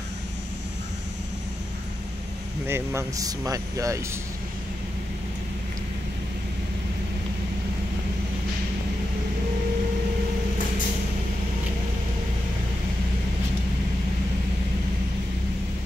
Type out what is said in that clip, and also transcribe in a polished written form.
Memang smart guys.